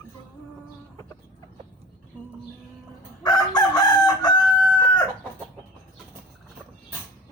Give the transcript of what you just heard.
Ba.